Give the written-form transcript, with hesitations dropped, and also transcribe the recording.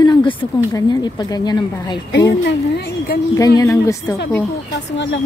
Yun ang gusto kong ganyan, ipaganyan ang bahay ko. Ayun na nga, eh, ganun Ganyan ang gusto ko. Sabi ko, kaso nga lang.